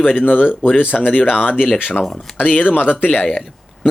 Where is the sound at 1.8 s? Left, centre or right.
Left.